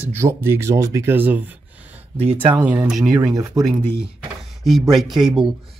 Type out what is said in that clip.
Drop the exhaust because of the Italian engineering of putting the eBrake cable